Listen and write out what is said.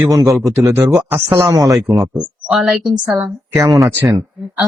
জীবন গল্প তুলে ধরবো। আসসালামু আলাইকুম আপু। ওয়ালাইকুম সালাম। কেমন আছেন?